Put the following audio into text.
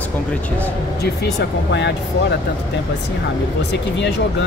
Se concretize. Difícil acompanhar de fora tanto tempo assim, Ramiro. Você que vinha jogando.